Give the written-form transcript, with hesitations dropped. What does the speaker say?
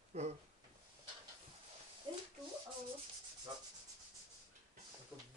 Ja. Nimmst du auf? Ja.